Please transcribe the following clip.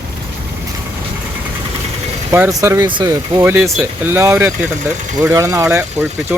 Fire service, police എല്ലാവരും എത്തിയിട്ടുണ്ട്. വീടുകൾ നാളെ ഒഴിപ്പിച്ചു.